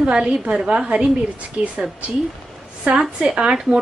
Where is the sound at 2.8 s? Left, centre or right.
Right.